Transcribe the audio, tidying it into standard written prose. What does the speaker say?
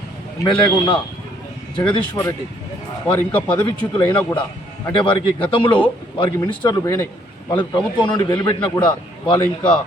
ఎమ్మెల్యేగా ఉన్న జగదీశ్వర్ రెడ్డి వారు ఇంకా పదవిచ్యుతులైనా కూడా, అంటే వారికి గతంలో వారికి మినిస్టర్లు పోయినాయి, వాళ్ళకి ప్రభుత్వం నుండి వెలుబెట్టినా కూడా వాళ్ళు ఇంకా